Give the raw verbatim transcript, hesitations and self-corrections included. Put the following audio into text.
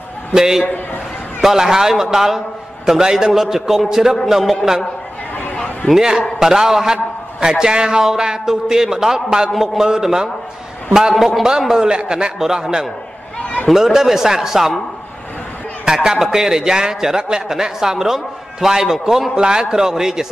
ដេកតលហើយមកដល់តម្រៃនឹងលុតជង្គង់ជ្រឹបនៅមុខហ្នឹង អ្នកបរោហិតអាចារ្យហោរាទុះទាយមកដល់ បើកមុខមើលទៅហ្មង បើកមុខមើល មើលលក្ខណៈបរោះហ្នឹង មើលទៅវាស័កសម អាកប្បកិរិយាចរិតលក្ខណៈសមរម្យ ថ្វាយបង្គំឡើងគ្រងរាជ។